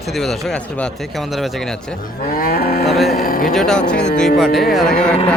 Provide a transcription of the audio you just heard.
দিবে দর্শক আজকের বাজার থেকে কেমন দরে বেচা কিনা হচ্ছে। তবে ভিডিওটা হচ্ছে কিন্তু দুই পার্টে, এর আগেও একটা।